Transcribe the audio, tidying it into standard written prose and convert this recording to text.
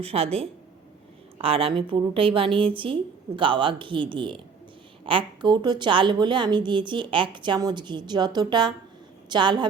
স্বাদে। আর আমি পুরোটাই বানিয়েছি গাওয়া ঘি দিয়ে। এক কৌটো চাল বলে আমি দিয়েছি 1 চামচ ঘি। যতটা চাল হবে।